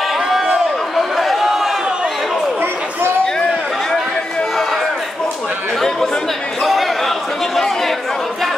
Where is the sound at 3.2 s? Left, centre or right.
Centre.